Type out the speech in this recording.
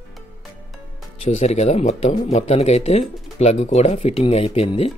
చూసారు కదా, మొత్తానికైతే ప్లగ్ కూడా ఫిట్టింగ్ అయిపోయింది.